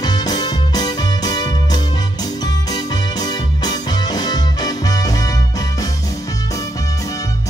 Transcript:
(no speech)